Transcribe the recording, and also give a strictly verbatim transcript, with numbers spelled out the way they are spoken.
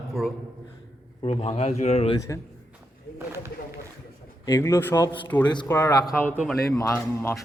পুরো পুরো ভাঙা চোরা রয়েছে। এগুলো সব স্টোরেজ করা রাখা হতো, মানে।